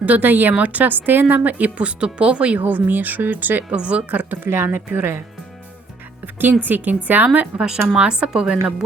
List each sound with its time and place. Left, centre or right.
0.0 s a woman's voice: right
2.6 s speech: right
3.8 s a woman's voice: right
4.4 s speech: right
6.2 s speech: right
7.5 s speech: right